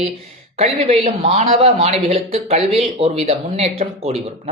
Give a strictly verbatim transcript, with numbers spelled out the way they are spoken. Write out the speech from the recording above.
கல்வி பயிலும் மாணவ மாணவிகளுக்கு கல்வியில் ஒருவித முன்னேற்றம் கூடி வரும்.